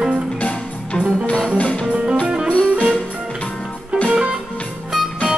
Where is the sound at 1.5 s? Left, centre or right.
Left.